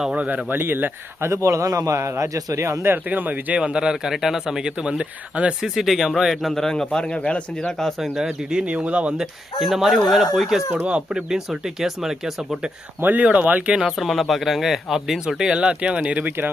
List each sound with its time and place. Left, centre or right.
0.5 s speech: right
1.3 s a man's voice: right
3.1 s speech: right
3.6 s speech: centre
5.6 s speech: centre
6.5 s a man's voice: centre
7.8 s a man's voice: centre
8.1 s speech: centre
9.6 s speech: centre
13.0 s speech: right
14.0 s speech: centre
15.4 s speech: right